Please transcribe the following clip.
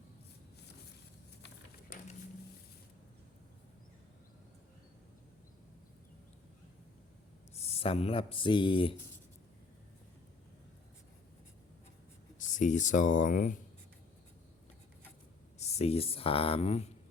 สำหรับ 4 42 43